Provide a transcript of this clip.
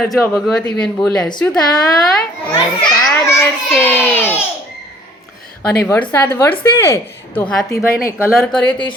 જો ભગવતીબેન બોલ્યા, શું થાય? વરસાદ વરસે. અને વરસાદ વરસે તો હાથીભાઈને કલર કરે તે.